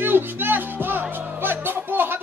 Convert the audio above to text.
Né? Vai, toma porrada.